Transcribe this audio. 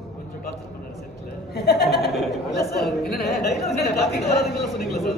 கொஞ்சம் டார்ச்சர் பண்ணாரு செட்ல. இல்ல சார், என்னண்ணே? டைலாக் கத்திட்டு வராதுன்னு சொன்னீங்களா சார்?